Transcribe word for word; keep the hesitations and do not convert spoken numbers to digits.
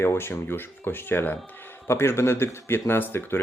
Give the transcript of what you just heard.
Się już w kościele. Papież Benedykt piętnasty, który